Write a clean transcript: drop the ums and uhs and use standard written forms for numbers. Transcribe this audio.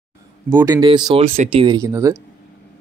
ബൂട്ടിന്റെ soul set ചെയ്തിരിക്കുന്നത്.